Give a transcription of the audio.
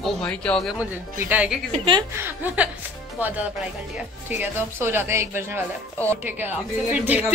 ओ भाई क्या हो गया मुझे, पीटा है क्या किसी ने? बहुत ज़्यादा पढ़ाई कर लिया। ठीक है, तो अब सो जाते हैं, 1 बजने वाला है। और ठीक है, आपसे फिर देखते।